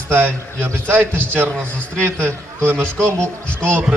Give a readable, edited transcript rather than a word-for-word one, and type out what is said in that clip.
І обіцяйте щиро нас зустріти, коли ми в школу.